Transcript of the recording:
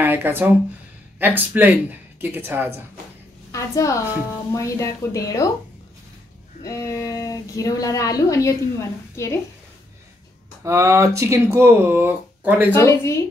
आएका छौँ। एक्सप्लेन के के छ आज? आज मैदाको ढेँडो, घिरौला र आलु, अनि यो तिमी भन के अरे? चिकनको कलेजो। कलेजी।